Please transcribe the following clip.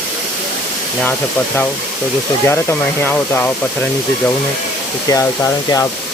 ને આ છે પથરાઓ. તો દોસ્તો, જ્યારે તમે અહીં આવો તો આવા પથરા નીચે જવું નહીં, તો કે કારણ કે આ.